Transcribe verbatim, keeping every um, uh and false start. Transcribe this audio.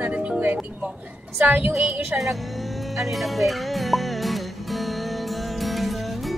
Natin yung wedding mo. Sa U A E siya nag, ano yung nag-wedding.